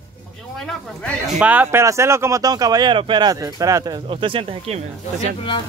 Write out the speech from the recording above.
Va, pero hacerlo como todo un caballero. Espérate, espérate. Usted siente aquí, mire. Usted siente.